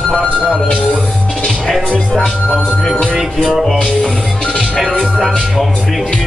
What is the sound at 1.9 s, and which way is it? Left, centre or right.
Speech, centre.